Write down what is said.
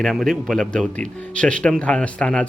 महिन्यामध्ये उपलब्ध होतील. षष्टम स्थानाचा.